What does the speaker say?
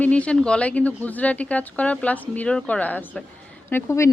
Combination, গলায় কিন্তু গুজরাটি কাজ করা প্লাস মিরর করা আছে, মানে খুবই।